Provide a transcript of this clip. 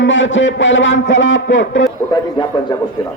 नंबरचे पैलवान, चला पोस्टर. उठाची घ्या पंचा गोष्टीला.